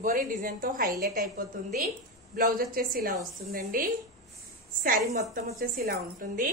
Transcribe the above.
Shibori design తో highlight అయిపోతుంది. Blouse వచ్చేసి ఇలా వస్తుందండి. శారీ మొత్తం వచ్చేసి ఇలా ఉంటుంది.